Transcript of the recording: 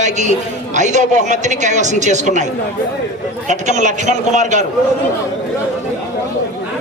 ఐదో బహుమతిని కైవసం చేసుకున్నాయి. కటకం లక్ష్మణ్ కుమార్ గారు.